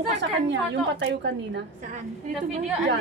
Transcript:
Sa kanya, yung patayo kanina. Saan? The video.